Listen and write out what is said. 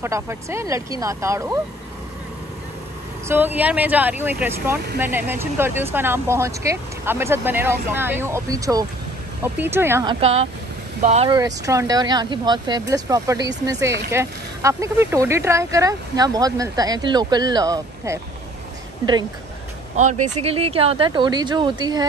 फटाफट से, लड़की ना ताड़ो। सो यार मैं जा रही हूँ एक रेस्टोरेंट, मैं मेंशन करती हूँ उसका नाम पहुँच के, आप मेरे साथ बने रहो। मैं आई हूँ ओपीचो। ओपीचो यहाँ का बार और रेस्टोरेंट है और यहाँ की बहुत फेवलेस प्रॉपर्टीज़ में से एक है। आपने कभी टोडी ट्राई करा है? यहाँ बहुत मिलता है, यहाँ की लोकल है ड्रिंक। और बेसिकली क्या होता है, टोडी जो होती है।